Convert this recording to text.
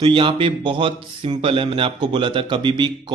तो यहाँ पे बहुत सिंपल है, मैंने आपको बोला था कभी भी।